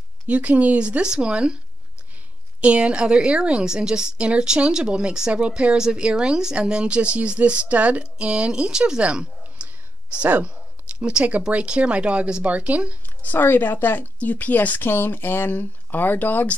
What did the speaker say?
You can use this one in other earrings and just interchangeable. Make several pairs of earrings and then just use this stud in each of them. So let me take a break here. My dog is barking. Sorry about that. UPS came and our dog's